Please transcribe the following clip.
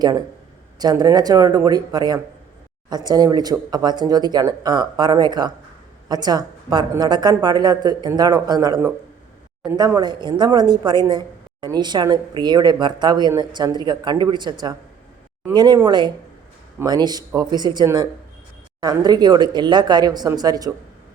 ചന്ദ്രനച്ഛനോടും കൂടി പറയാം. അച്ഛനെ വിളിച്ചു. അപ്പോൾ അച്ഛൻ ചോദിക്കുകയാണ്, ആ പറ മേഘ. അച്ഛാ, നടക്കാൻ പാടില്ലാത്തത് എന്താണോ അത് നടന്നു. എന്താ മോളെ, എന്താ മോളെ നീ പറയുന്നേ? മനീഷാണ് പ്രിയയുടെ ഭർത്താവ് എന്ന് ചന്ദ്രിക കണ്ടുപിടിച്ചച്ചാ. എങ്ങനെ മോളെ? മനീഷ് ഓഫീസിൽ ചെന്ന് ചന്ദ്രികയോട് എല്ലാ കാര്യവും സംസാരിച്ചു.